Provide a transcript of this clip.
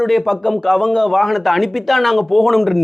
பக்கம் அவங்க வாகனத்தை அனுப்பித்தான் நாங்கள் போகணுன்ற.